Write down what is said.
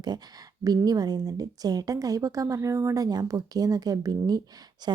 ബിന്നി പറയുന്നുണ്ട്. ചേട്ടൻ കൈ പൊക്കാൻ പറഞ്ഞത് കൊണ്ടാണ് ഞാൻ പൊക്കിയെന്നൊക്കെ ബിന്നി.